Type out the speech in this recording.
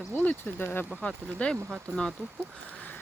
Вулицю, де багато людей, багато натовпу.